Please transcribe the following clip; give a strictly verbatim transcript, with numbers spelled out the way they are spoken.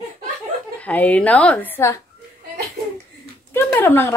Hay naon sa. Kamera nang.